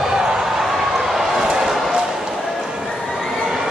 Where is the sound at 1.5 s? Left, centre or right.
Centre.